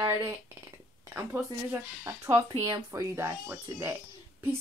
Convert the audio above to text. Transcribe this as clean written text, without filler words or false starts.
Saturday. And I'm posting this at 12 p.m. for you guys for today. Peace.